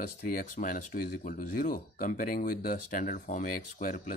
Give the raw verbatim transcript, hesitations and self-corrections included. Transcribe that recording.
Plus three x minus two is equal to zero. Comparing with the standard form, x square plus.